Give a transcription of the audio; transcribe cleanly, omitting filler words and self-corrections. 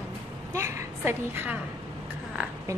สวัสดีค่ะ ค่ะ เป็น